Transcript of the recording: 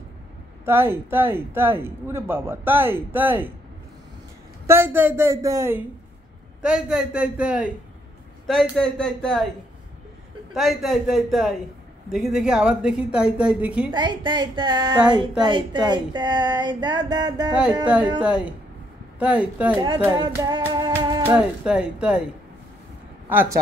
তাই তাই তাই, ওরে বাবা, তাই তাই তাই তাই তাই তাই তাই তাই তাই তাই তাই তাই তাই তাই তাই তাই তাই তাই, দেখি দেখি আবার দেখি, তাই তাই দেখি, তাই তাই তাই তাই তাই তাই তাই দা দা দা তাই তাই তাই তাই তাই তাই তাই তাই তাই। আচ্ছা।